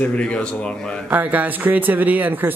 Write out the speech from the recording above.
Creativity goes a long way. All right, guys, creativity and Chris.